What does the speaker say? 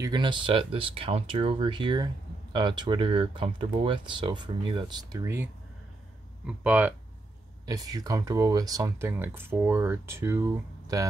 You're gonna set this counter over here to whatever you're comfortable with. So for me, that's 3. But if you're comfortable with something like 4 or 2, then